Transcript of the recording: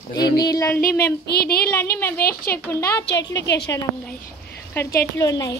ఈ నీళ్ళన్నీ మేము వేస్ట్ చేయకుండా చెట్లకి వేసాం గైస్. ఇక్కడ చెట్లు ఉన్నాయి.